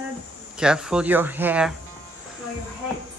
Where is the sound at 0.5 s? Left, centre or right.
Centre.